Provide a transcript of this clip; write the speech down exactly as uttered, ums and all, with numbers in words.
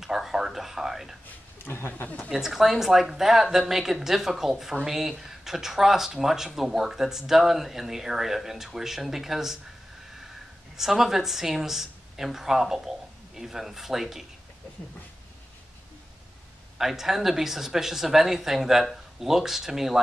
are hard to hide. It's claims like that that make it difficult for me to trust much of the work that's done in the area of intuition, because some of it seems improbable, even flaky. I tend to be suspicious of anything that looks to me like